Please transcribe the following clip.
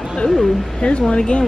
Ooh, here's one again.